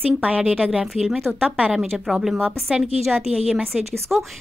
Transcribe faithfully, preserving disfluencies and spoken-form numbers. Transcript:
पाया datagram field में, तो तब पैरामीटर प्रॉब्लम वापस सेंड की जाती है ये मैसेज किसको?